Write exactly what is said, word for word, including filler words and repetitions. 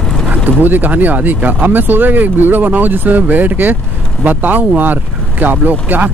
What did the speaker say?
तो पूरी कहानी आधी क्या। अब मैं सोच रहा कि एक वीडियो बनाऊँ जिसमें बैठ के बताऊँ यार कि आप लोग क्या।